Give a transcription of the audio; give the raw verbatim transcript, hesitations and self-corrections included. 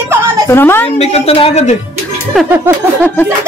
Ito naman. May kanta na agad eh.